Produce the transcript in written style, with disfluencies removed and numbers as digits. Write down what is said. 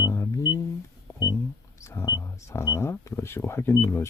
32044 눌러주시고 확인 눌러주시고.